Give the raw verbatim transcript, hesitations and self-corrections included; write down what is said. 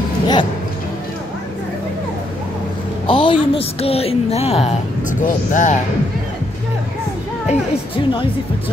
Yeah. Oh, you must go in there to go up there. It's too noisy for.